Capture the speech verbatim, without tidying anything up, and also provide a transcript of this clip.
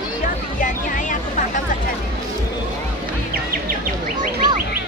Ya, iya, aku paham sakjane.